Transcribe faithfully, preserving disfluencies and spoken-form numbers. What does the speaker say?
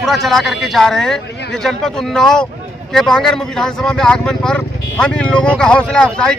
पूरा चला करके जा रहे हैं। ये जनपद उन्नाव के बांगरमऊ विधानसभा में आगमन पर हम इन लोगों का हौसला अफजाई।